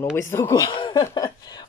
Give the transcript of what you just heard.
Questo qua.